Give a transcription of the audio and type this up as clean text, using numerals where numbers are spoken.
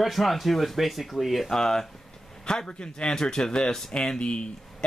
Retron 2 is basically Hyperkin's answer to this and the